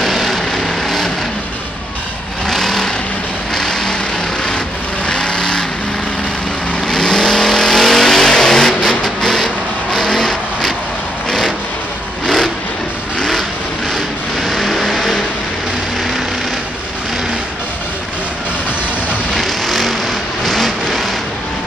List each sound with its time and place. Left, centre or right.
0.0 s vehicle: centre
2.4 s vehicle: centre
5.0 s vehicle: left
6.9 s vehicle: centre
13.9 s vehicle: centre
19.3 s vehicle: centre